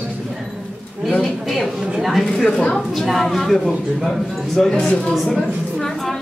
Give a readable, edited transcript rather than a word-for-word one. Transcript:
Birlikte yapın. Birlikte yapalım. Birlikte yapalım. Biz aynısı yaparız, değil mi?